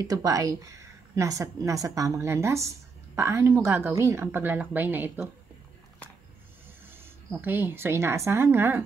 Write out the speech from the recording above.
Ito ba ay nasa tamang landas? Paano mo gagawin ang paglalakbay na ito? Okay, so inaasahan nga.